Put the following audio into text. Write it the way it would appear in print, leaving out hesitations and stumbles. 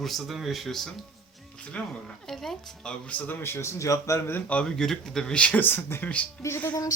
Bursa'da mı yaşıyorsun? Hatırlıyor musun bunu? Evet. Abi Bursa'da mı yaşıyorsun? Cevap vermedim. Abi Görükle'de mi yaşıyorsun demiş. Biri de demiş.